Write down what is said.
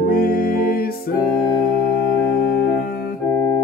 Oui, saint.